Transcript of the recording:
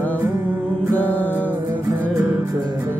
आऊंगा हर पहर।